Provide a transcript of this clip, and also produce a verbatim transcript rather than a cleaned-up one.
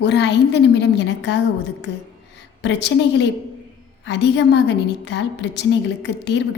ஒரு ஐந்து நிமிடம் எனக்காக ஒதுக்கு. பிரச்சனைகளை அதிகமாக நினைத்தால் பிரச்சனைகளுக்கு தீர்வு.